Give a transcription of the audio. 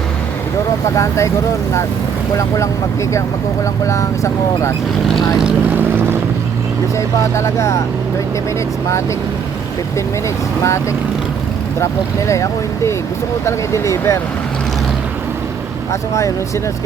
Siguro ang pag-aantay ko ron, na kulang-kulang magkukulang-kulang isang oras, mga idol. Yung sa iba talaga, 20 minutes, matic, 15 minutes, matic, drop off nila eh. Ako hindi, gusto ko talaga i-deliver. Kaso ngayon, nung sinearch